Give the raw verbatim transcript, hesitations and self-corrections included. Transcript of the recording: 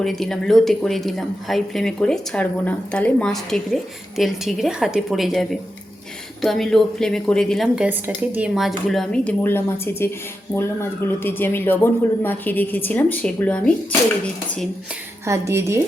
করে দিলাম, লোতে করে দিলাম, হাই ফ্লেমে করে ছাড়বো না, তাহলে মাছ ঠিকরে তেল ঠিকরে হাতে পড়ে যাবে। তো আমি লো ফ্লেমে করে দিলাম গ্যাসটাকে। দিয়ে মাছগুলো আমি মোল্লা মাছে যে মোল্লা মাছগুলোতে যে আমি লবণ হলুদ মাখিয়ে রেখেছিলাম সেগুলো আমি ছেড়ে দিচ্ছি হাত দিয়ে দিয়ে।